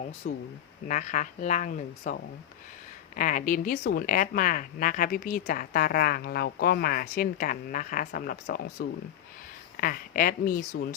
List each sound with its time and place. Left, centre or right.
0.2 s speech: left
3.2 s speech: left